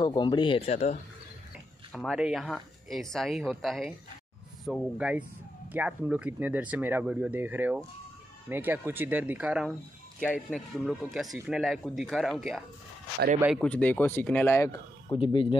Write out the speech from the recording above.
कोंबड़ी है तो हमारे यहाँ ऐसा ही होता है। सो गाइस, क्या तुम लोग कितने देर से मेरा वीडियो देख रहे हो? मैं क्या कुछ इधर दिखा रहा हूँ क्या? इतने तुम लोग को क्या सीखने लायक कुछ दिखा रहा हूँ क्या? अरे भाई कुछ देखो सीखने लायक, कुछ बिजनेस।